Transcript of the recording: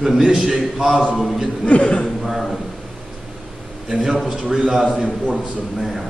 To initiate positive when we get in a negative environment and help us to realize the importance of now.